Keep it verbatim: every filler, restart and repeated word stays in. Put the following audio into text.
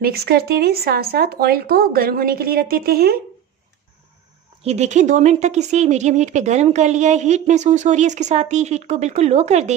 Mix करते हुए साथ साथ ऑयल को गर्म होने के लिए रख देते हैं। ये देखिए, दो मिनट तक इसे मीडियम हीट पे गर्म कर लिया है। हीट महसूस हो रही है, इसके साथ ही हीट को बिल्कुल लो कर दें।